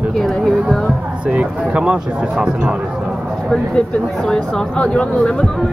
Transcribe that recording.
Okay, here we go. C'est comment je suis censé manger ça? Put dip in soy sauce. Oh, do you want the lemon on there?